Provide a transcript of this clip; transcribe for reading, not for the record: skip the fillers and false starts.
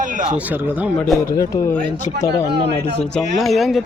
చూశారు కదా, మరి రేటు ఏం చెప్తాడో అన్న అడిగి చూద్దాం. నా ఏం.